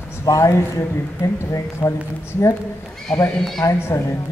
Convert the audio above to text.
Zwei für den Endring qualifiziert, aber im Einzelnen.